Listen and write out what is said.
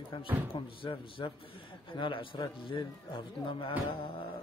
كنشكركم بزاف بزاف. حنا 10 الليل هبطنا مع.